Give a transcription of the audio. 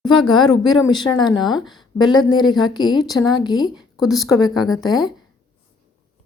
ಇವಾಗ ರುಬ್ಬಿರೋ ಮಿಶ್ರಣನ ಬೆಲ್ಲದ ನೀರಿಗೆ ಹಾಕಿ ಚೆನ್ನಾಗಿ ಕುದಿಸ್ಕೋಬೇಕಾಗತ್ತೆ.